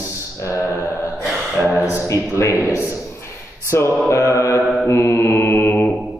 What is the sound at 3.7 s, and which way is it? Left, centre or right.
Mantra, left.